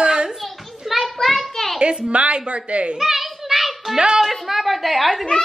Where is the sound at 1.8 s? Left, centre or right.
Right.